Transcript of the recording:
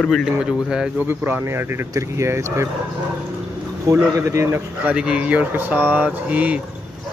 Building मौजूद है जो भी पुराने आर्किटेक्चर की है। इस पर फूलों के ज़रिए नक्शकारी की गई है और उसके साथ ही।